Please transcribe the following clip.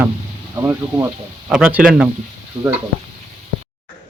আমার সুকুমার পাল। আপনার ছেলের নাম কি? সুজয় পাল।